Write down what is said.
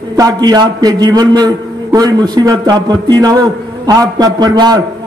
ताकि आपके जीवन में कोई मुसीबत आपत्ति ना हो, आपका परिवार।